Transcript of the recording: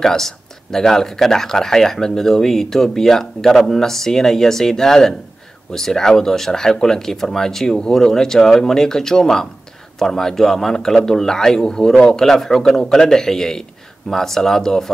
Kaas dagaalka ka dhex qarxay Axmed Madoobe Itoobiya garabna siinaya Sayid Aadan. Wasiir Cawad oo sharxay kulankii Farmaajo Uhuru una jawaabay Monica Juma. Farmaajo ammaan kala duldhacay Uhuru oo khilaaf xoogan uu kala dhexeeyey. Mahad Salaad oo.